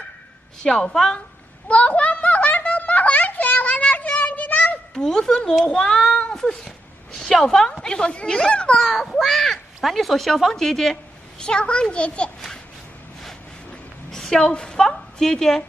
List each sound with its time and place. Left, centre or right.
0.6 s a woman's voice: centre
1.7 s a sound: left
4.9 s a child's voice: centre
6.3 s a woman's voice: centre
8.8 s a child's voice: centre; by 12.3 s left
14.1 s a woman's voice: centre